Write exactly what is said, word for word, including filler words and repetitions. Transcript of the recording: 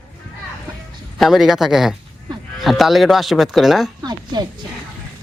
America থাকে। হ্যাঁ, আর তার লেগে একটু আশীর্বাদ করে না। আচ্ছা আচ্ছা।